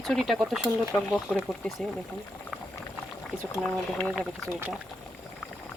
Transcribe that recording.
খিচুড়িটা কত সুন্দর টকবক করে করতেছে দেখুন, কিছুক্ষণের মধ্যে হয়ে যাবে খিচুড়িটা।